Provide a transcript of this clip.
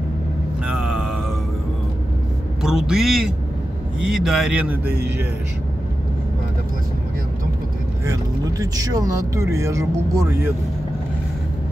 Пруды и до арены доезжаешь. А, до Платинум арены, потом пруды. Ну ты чё в натуре, я же бугор еду.